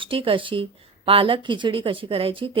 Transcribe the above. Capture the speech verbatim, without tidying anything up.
पौष्टिक अशी पालक खिचडी कशी करायची ते.